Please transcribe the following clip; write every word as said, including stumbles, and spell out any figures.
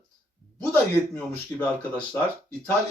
Bu da yetmiyormuş gibi arkadaşlar, İtalya